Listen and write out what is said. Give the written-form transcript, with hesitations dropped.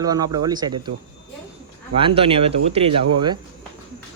હાલવાનું આપણે ઓલી સાઈડ હતું. વાંધો નહીં, હવે તો ઉતરી જાવ હવે.